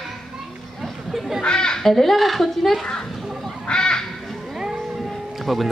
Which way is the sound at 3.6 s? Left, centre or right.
Centre.